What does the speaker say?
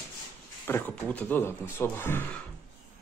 Preko puta dodatna soba.